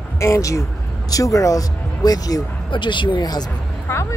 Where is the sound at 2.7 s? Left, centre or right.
Left.